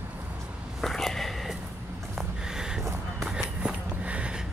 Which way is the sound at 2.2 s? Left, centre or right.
Centre.